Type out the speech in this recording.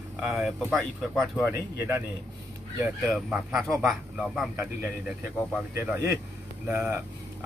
ပဘၣ်အံးထွဲကွၢ်ထွဲအီၤန့ၣ် ယဲဒၣ်န့ၣ် ယတမၤဖျါထီၣ်ဘၣ်နီၤ. ဘၣ်မတၤဒ်လဲၣ်န့ၣ်ဒီး ခဲကီပှၤကတဲဒီး န